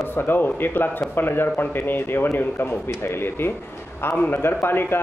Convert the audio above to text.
અગાઉ 1,56,000 પણ તેની રેવન્યુ ઇન્કમ ઊભી થયેલી હતી. આમ નગરપાલિકા.